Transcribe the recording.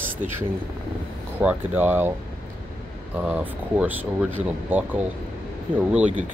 Stitching, crocodile, of course, original buckle. You know, really good.